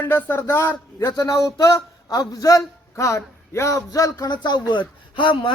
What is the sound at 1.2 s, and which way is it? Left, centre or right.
A man's voice, left.